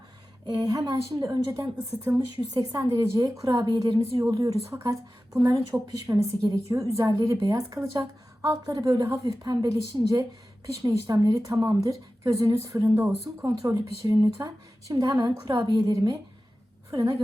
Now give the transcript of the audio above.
Hemen şimdi önceden ısıtılmış 180 dereceye kurabiyelerimizi yolluyoruz. Fakat bunların çok pişmemesi gerekiyor. Üzerleri beyaz kalacak. Altları böyle hafif pembeleşince pişme işlemleri tamamdır. Gözünüz fırında olsun. Kontrollü pişirin lütfen. Şimdi hemen kurabiyelerimi fırına